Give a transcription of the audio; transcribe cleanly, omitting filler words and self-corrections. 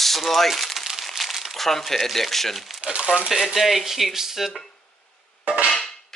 Slight crumpet addiction. A crumpet a day keeps the